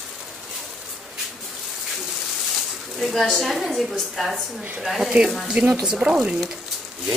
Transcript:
Приглашаю на дегустацию натуральное. А ты вино-то забрал или нет? Я